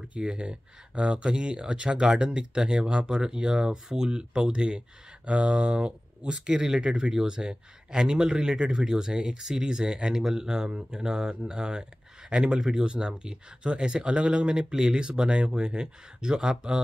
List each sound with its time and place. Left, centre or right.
0.2 s speech: right